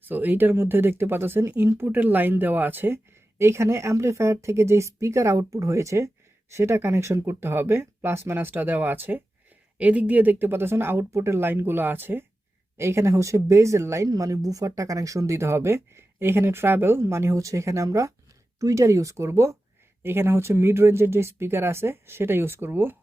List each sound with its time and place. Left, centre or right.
0.1 s speech: right
12.7 s speech: right